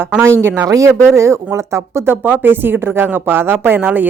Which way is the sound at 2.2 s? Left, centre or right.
Right.